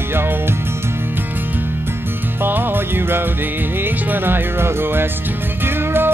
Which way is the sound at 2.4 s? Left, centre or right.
Right.